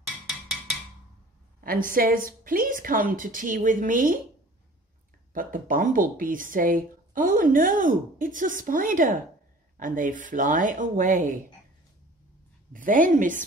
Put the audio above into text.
and says, "Please come to tea with me." But the bumblebees say, "Oh no, it's a spider," and they fly away. Then Miss